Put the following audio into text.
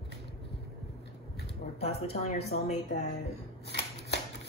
Or possibly telling your soulmate that